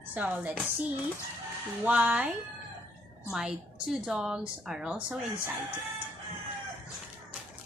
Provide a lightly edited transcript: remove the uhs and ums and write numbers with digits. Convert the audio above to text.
So let's see why my two dogs are also excited.